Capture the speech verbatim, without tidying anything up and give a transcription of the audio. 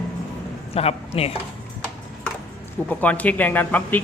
นะครับนี่ อุปกรณ์เช็คแรงดันปั๊มติ๊ก